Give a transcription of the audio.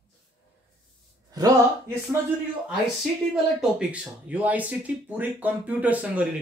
र यसमा जुन यो आइसिटी वाला टपिक छ, यो आइसिटी पुरै कम्प्युटरसँग रिलेटेड।